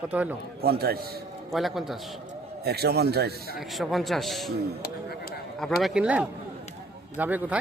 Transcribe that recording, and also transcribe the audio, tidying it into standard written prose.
কত হলো? 50। কয় লাখ 50? 150। 150। আপনারা কিনলেন? যাবে কোথায়?